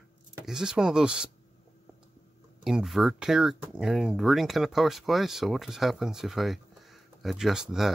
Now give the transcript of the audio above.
Is this one of those inverting kind of power supplies? So what just happens if I adjust that?